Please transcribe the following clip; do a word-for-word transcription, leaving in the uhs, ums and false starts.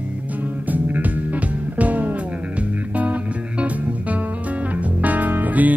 Begin.